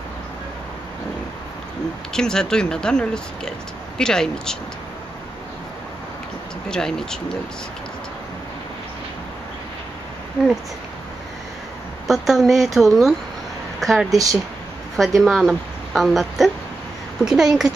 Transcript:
Kimse duymadan ölüsü geldi. Bir ayın içinde. Gitti. Bir ayın içinde ölüsü geldi. Evet. Battal Mehmetoğlu'nun kardeşi Fadime Hanım anlattı. Bugün ayın kaçı?